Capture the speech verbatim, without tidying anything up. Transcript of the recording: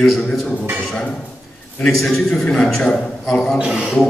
Din județul Botoșani, în exercițiul financiar al anului.